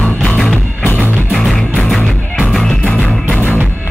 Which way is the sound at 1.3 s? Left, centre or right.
Centre.